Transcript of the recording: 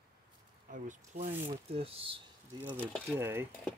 I was playing with this the other day.